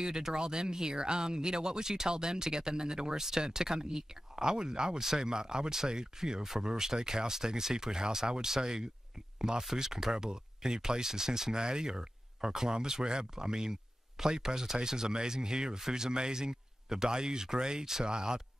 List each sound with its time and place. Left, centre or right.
0.0 s speech: right